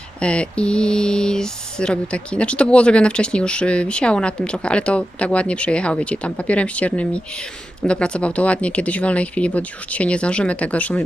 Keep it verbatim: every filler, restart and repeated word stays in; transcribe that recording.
I zrobił taki, znaczy to było zrobione wcześniej, już wisiało na tym trochę, ale to tak ładnie przejechał, wiecie, tam papierem ściernym i dopracował to ładnie kiedyś w wolnej chwili, bo już dzisiaj nie zdążymy tego, zresztą.